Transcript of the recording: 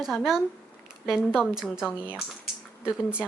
사면 랜덤 증정이에요. 누군지.